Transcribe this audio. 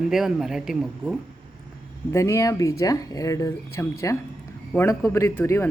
ಒಂದೇ ಒಂದು ಮರಾಠಿ ಮೊಗ್ಗು, ಧನಿಯಾ ಬೀಜ 2 ಚಮಚ, ಒಣಕೊಬ್ಬರಿ ತುರಿ.